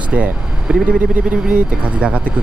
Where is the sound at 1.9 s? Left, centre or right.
Right.